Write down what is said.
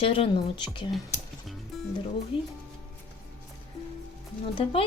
Череночки. Другий. Ну, давай.